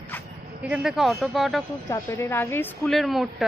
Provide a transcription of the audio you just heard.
এখান থেকে অটো পাওয়াটা খুব চাপের। এর আগেই স্কুলের মোড়টা।